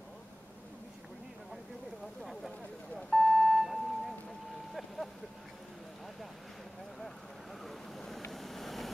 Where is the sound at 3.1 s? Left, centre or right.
Centre.